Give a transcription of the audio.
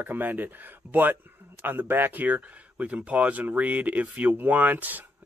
Recommend it. But on the back here, we can pause and read if you want.